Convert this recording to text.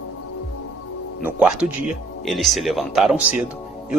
No quarto dia, eles se levantaram cedo e